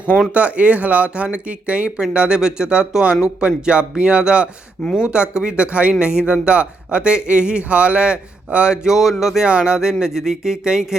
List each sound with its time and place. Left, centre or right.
0.3 s speech: right
4.8 s speech: centre
5.1 s speech: centre
9.0 s a sound: centre
9.5 s speech: right